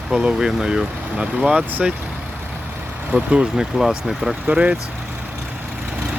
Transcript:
Половиною на 20. Потужний класний тракторець.